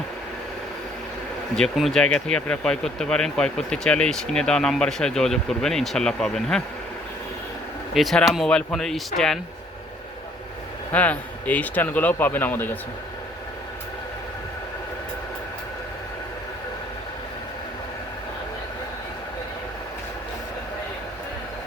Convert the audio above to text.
যে কোনো জায়গা থেকে আপনারা ক্রয় করতে পারেন। ক্রয় করতে চাইলে স্ক্রিনে দেওয়া নাম্বারের সাথে যোগাযোগ করবেন, ইনশাল্লাহ পাবেন। হ্যাঁ, এছাড়া মোবাইল ফোনের স্ট্যান্ড, হ্যাঁ, এই স্ট্যান্ডগুলোও পাবেন আমাদের কাছে।